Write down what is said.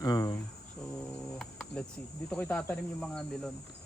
Oo. So, let's see. Dito ko itatanim yung mga melon.